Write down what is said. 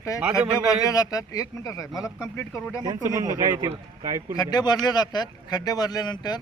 खड्डे भरले जातात. एक मिनिट साहेब, मला कंप्लीट करू द्या, मग तुम्ही बोला. त्यांचं म्हणणं काय ते काय? खड्डे भरले जातात. खड्डे भरल्यानंतर.